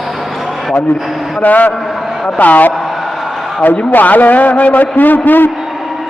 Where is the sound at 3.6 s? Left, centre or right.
Left.